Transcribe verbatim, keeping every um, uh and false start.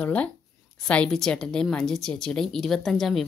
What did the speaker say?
ഉള്ള സൈബി ചേട്ടന്റെയും മഞ്ജു ചേച്ചിയുടെയും ഇരുപത്തഞ്ചാം.